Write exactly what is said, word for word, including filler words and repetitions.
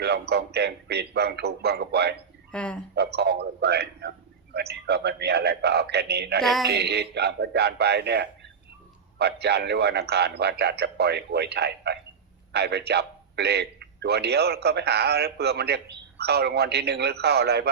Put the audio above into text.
ลองกองแกงปิดบ้างถูกบ้างก็ปล่อย ค่ะ ประคองลงไปนะวันนี้ก็ไม่มีอะไรก็เอาแค่นี้นะ ได้ ที่ที่ตามพระอาจารย์ไปเนี่ย ปัจจันหรือว่าอังคารพระอาจารย์จะปล่อยหวยไทยไป ให้ไปจับเลขตัวเดียวก็ไปหาแล้วเผื่อมันจะเข้ารางวัลที่หนึ่งหรือเข้าอะไรบ้าง